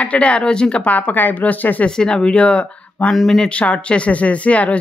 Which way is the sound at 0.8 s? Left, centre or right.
Left.